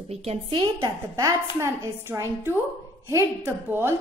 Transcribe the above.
We can say that the batsman is trying to hit the ball.